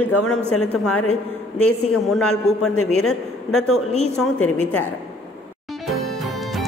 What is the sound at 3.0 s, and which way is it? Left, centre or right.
Speech, left.